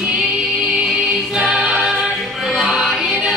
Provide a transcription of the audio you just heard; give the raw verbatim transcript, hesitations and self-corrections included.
Jesus, the Lion.